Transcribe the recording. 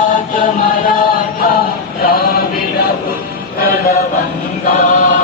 Maratha Dravida Utkal Banga.